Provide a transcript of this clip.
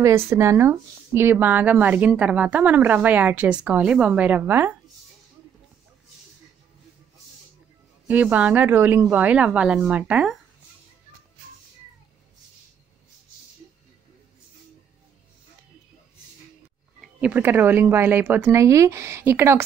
వేస్తున్నాను. ఇవి బాగా మరిగిన తర్వాత మనం రవ్వ యాడ్ చేసుకోవాలి, బొంబాయి రవ్వ. ఇవి బాగా రోలింగ్ బాయిల్ అవ్వాలన్నమాట. ఇప్పుడు ఇక్కడ రోలింగ్ బాయిల్ అయిపోతున్నాయి. ఇక్కడ ఒక